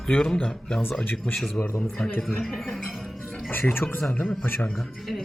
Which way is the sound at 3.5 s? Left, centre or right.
Left.